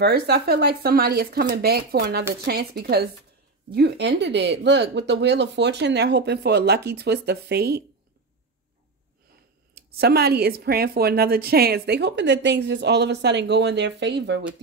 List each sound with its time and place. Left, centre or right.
0.0 s a woman's voice: right
9.8 s a woman's voice: right